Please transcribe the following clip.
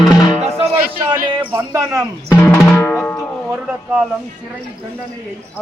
தசவர்ஷானே பந்தனம், 10 வருட காலம் சிறை தண்டனையை.